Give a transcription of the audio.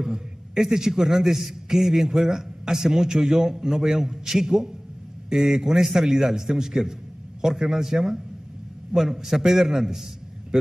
Este chico Hernández, qué bien juega. Hace mucho yo no veía un chico con esta habilidad, el extremo izquierdo. Jorge Hernández se llama. Bueno, se apellida Hernández.